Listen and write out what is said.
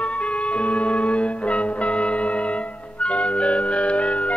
(no speech)